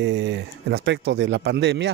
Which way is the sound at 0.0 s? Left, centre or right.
Right.